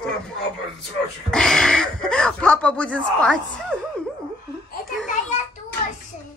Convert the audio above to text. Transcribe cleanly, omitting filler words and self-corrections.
Папа будет спать. Это я тоже.